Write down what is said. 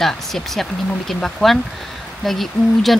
Kita siap-siap nih mau bikin bakwan. Lagi hujan.